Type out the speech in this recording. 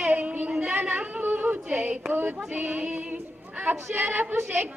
ఇంధనము చేకూర్చి అక్షరపు శక్తి.